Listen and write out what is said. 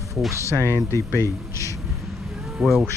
Sandy beach. Well.